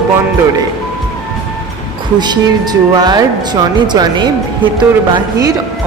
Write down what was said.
বন্দরে। খুশির জোয়ার জনে জনে ভেতর বাহির।